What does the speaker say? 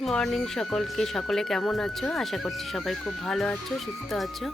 Morning সকলকে, সকলে কেমন আছো? আশা করছি সবাই খুব ভালো আছো, সুস্থ আছো।